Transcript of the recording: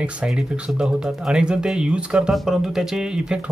Side इफेक्टसुद्धा होतात. अनेक जण ते यूज करतात, परंतु त्याचे इफेक्ट.